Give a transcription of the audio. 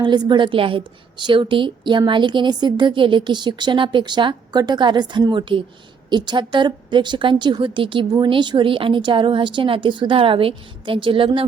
चांगलेच भडकले आहेत. शेवटी या मालिकेने सिद्ध केले की शिक्षणापेक्षा कटकारस्थान मोठे. इच्छा तर प्रेक्षकांची होती की भुवनेश्वरी आणि चारुहासचे नाते सुधारावे, त्यांचे लग्न.